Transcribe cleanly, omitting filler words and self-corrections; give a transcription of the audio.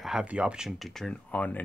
I have the option to turn on and